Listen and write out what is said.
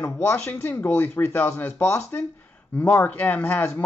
Washington. Goalie 3000 has Boston. Mark M has